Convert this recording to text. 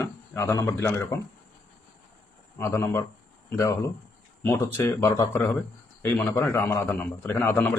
আধার number দিলাম এরকম, আধার number দেওয়া হলো, মোট হচ্ছে 12টা অক্ষরে হবে। এই মনে করেন এটা আমার আধার নাম্বার। তাহলে এখানে আধার নাম্বার।